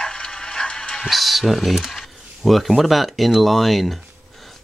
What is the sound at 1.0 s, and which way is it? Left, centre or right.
Speech, centre.